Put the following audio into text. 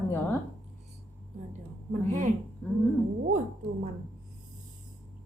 เหนียวนะ เดี๋ยวมันแห้ง อืม โอ้ยดูมัน